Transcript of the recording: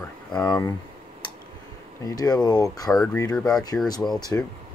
You do have a little card reader back here as well too.